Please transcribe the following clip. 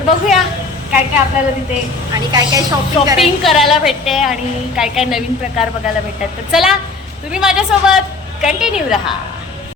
बघूया काय काय आपल्याला तिथे आणि काय काय शॉपिंग शॉपिंग करायला भेटते आणि काय काय नवीन प्रकार बघायला भेटतात. तर चला, तुम्ही माझ्यासोबत कंटिन्यू राहा.